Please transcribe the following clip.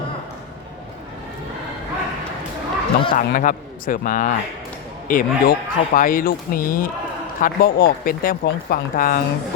น้องตังนะครับ เสิร์ฟมา เอ็มยกเข้าไปลูกนี้ ทัดบล็อกออกเป็นแต้มของฝั่งทาง